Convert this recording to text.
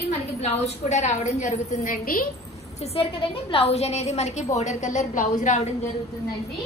మనకి బ్లౌజ్ కూడా రావడం జరుగుతుందండి. చూసారు కదండి, బ్లౌజ్ అనేది మనకి border colour blouse రావడం జరుగుతుందండి.